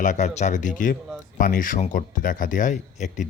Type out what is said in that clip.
এলাকার চারিদিকে পানির সংকট দেখা দেওয়ায় একটি।